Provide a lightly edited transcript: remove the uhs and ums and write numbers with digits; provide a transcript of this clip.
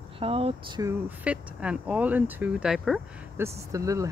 How to fit an all-in-two diaper. This is the little